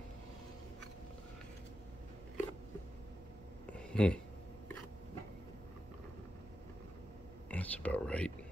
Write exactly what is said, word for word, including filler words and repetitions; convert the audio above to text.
Hmm. That's about right.